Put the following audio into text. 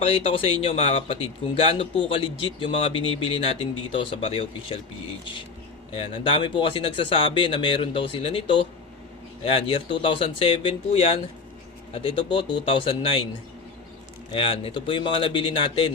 Pakita ko sa inyo mga kapatid kung gaano po ka-legit yung mga binibili natin dito sa Barya Official PH. Ayan, ang dami po kasi nagsasabi na meron daw sila nito. Ayan, year 2007 po yan. At ito po 2009. Ayan, ito po yung mga nabili natin.